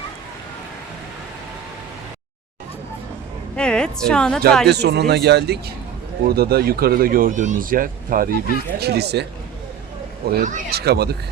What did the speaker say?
Evet, şu anda tarihi cadde sonuna gezideyiz. geldik. Burada da yukarıda gördüğünüz yer tarihi bir kilise. Oraya çıkamadık.